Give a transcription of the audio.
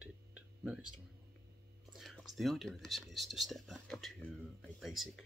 No, it's the right one. So the idea of this is to step back to a basic.